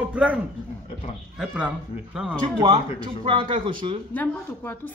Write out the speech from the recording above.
Prends. Elle prend. Elle prend. Oui. Prends. Tu bois, tu prends quelque chose. N'importe quoi, tout.